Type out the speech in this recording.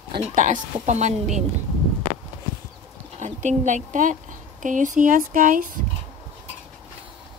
Ang taas ko pa man din. I think like that. Can you see us, guys?